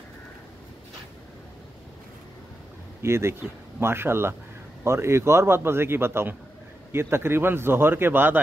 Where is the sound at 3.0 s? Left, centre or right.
Right.